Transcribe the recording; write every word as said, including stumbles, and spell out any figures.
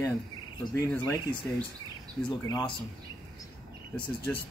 Again, for being his lanky stage, he's looking awesome. This is just